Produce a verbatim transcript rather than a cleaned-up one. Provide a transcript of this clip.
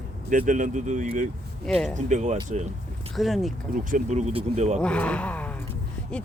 네덜란드도 이거 예. 군대가 왔어요. 그러니까. 룩셈부르크도 군대 왔고. 와. 이.